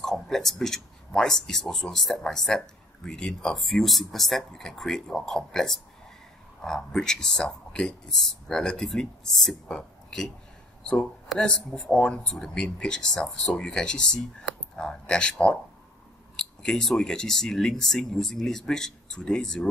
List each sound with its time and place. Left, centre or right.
0.0 s speech: centre